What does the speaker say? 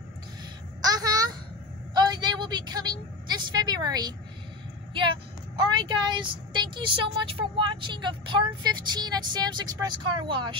Uh-huh. Oh, they will be coming this February. Yeah. Alright, guys. Thank you so much for watching of part 15 at Sam's Express Car Wash.